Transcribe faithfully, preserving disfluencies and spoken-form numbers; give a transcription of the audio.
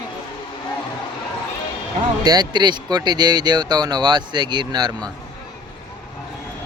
તેત્રીસ કોટી દેવી દેવતાઓનો વાસ છે ગિરનારમાં.